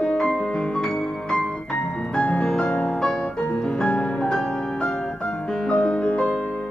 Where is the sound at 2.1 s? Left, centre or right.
Centre.